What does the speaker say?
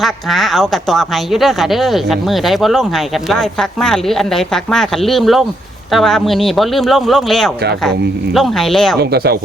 ทักหาเอากระตอบให้อยู่เด้อค่ะเด้อคันมือใดบ่ลงให้คันไล่ทักมาหรืออันใดทักมาคันลืมลง แต่ว่ามื้อนี้บ่ลืมลงลงแล้ว ครับ นะคะ ผม ลงให้แล้ว ลงแตะเช้า